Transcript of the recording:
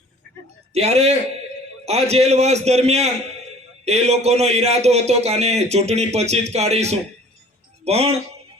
ત્યારે આ જેલવાસ દરમિયાન એ લોકોનો ઈરાદો હતો કે આને ચૂંટણી પછી જ કાઢીશું, પણ